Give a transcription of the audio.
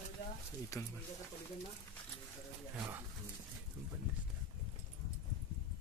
इथून पण, हा, इथून पण दिसतं.